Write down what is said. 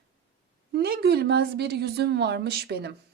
Ne gülmez bir yüzüm varmış benim.